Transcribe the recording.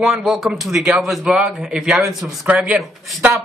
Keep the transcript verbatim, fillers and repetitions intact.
Everyone, welcome to the Galvez vlog. If you haven't subscribed yet, stop.